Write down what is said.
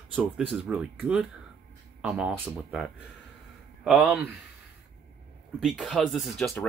So if this is really good, I'm awesome with that. Because this is just a